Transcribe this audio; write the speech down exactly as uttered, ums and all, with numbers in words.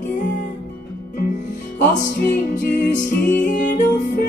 Again. All strangers here, no friends.